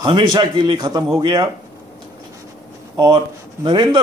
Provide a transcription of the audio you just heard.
हमेशा के लिए खत्म हो गया और नरेंद्र।